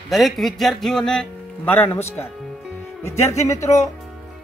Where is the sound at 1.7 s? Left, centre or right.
Left.